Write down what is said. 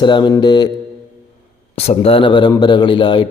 ഇസ്ലാമിന്റെ സന്താന പരമ്പരകളിലായിട്ട്.